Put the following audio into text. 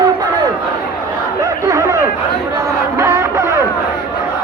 কি হলো?